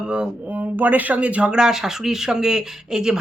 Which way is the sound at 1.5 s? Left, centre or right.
Centre.